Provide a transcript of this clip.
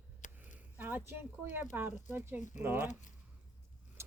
A dziękuję bardzo, dziękuję. No.